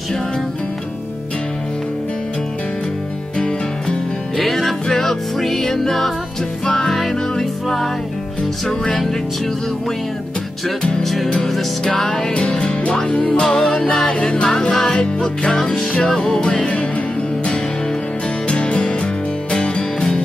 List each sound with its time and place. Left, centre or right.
3.3 s music: centre
4.4 s music: centre
10.8 s music: centre
12.4 s music: left
16.4 s music: left
18.5 s music: centre